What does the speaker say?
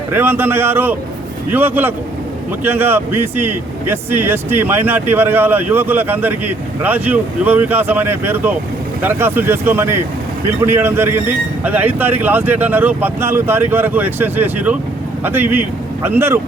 రేవంత్ అన్న గారు యువకులకు, ముఖ్యంగా BC, SC, ST, minority వర్గాల యువకులకు అందరికీ రాజీవ్ యువ వికాసం అనే పేరుతో దరఖాస్తులు చేసుకోమని పిలుపునియడం జరిగింది. అది 5 తారీఖు లాస్ట్ డేట్ అన్నారు, 14 తారీఖు వరకు ఎక్స్టెన్షన్ చేసిర్రు. అయితే ఇవి అందరూ